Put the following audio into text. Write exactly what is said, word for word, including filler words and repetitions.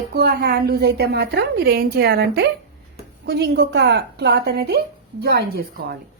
ఎక్కువ hand loose అయితే మాత్రం మీరు ఏం చేయాలంటే కొంచెం ఇంకొక క్లాత్ అనేది జాయిన్ చేసుకోవాలి.